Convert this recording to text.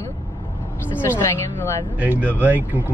Esta pessoa estranha ao meu lado. Ainda bem que um